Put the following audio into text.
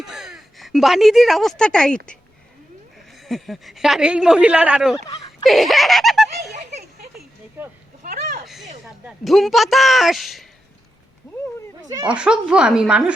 বাণীদির অবস্থা টাইট, আর এই মহিলার আরো ধুমপাতাস। অসভ্য আমি মানুষ।